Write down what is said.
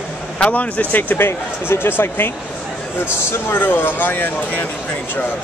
How long does this take to bake? Is it just like paint? It's similar to a high-end candy paint job.